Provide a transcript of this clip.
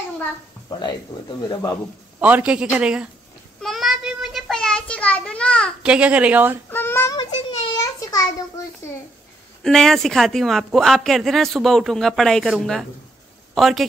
पढ़ाई तो मेरा बाबू। और क्या क्या करेगा? मम्मा अभी मुझे पढ़ाई सिखा दो ना। क्या क्या करेगा और? मम्मा मुझे नया सिखा दो कुछ। नया सिखाती हूँ आपको। आप कहते हैं ना सुबह उठूंगा पढ़ाई करूंगा, और क्या?